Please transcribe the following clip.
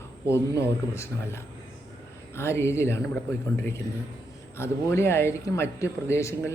ഒന്നും അവർക്ക് പ്രശ്നമല്ല. ആ രീതിയിലാണ് ഇവിടെ പോയിക്കൊണ്ടിരിക്കുന്നത്. അതുപോലെ ആയിരിക്കും മറ്റ് പ്രദേശങ്ങളിൽ.